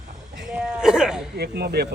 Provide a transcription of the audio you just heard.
એકમાં બે.